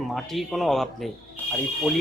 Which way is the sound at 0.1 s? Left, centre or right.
Centre.